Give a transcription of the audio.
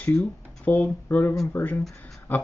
2-fold rotoinversion.